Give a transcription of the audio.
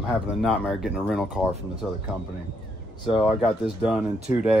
I'm having a nightmare getting a rental car from this other company. So I got this done in 2 days.